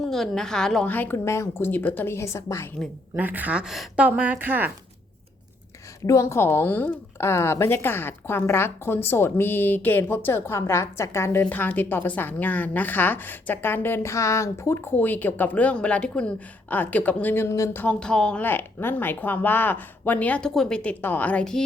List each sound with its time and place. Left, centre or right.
0.0 s a woman's voice: centre
0.9 s a woman's voice: left
1.1 s a woman's voice: left
2.1 s a woman's voice: left
3.2 s speech: right
6.1 s a woman's voice: left
11.4 s a woman's voice: centre
18.0 s a woman's voice: centre
18.4 s a woman's voice: left
20.5 s a woman's voice: centre
21.0 s a woman's voice: left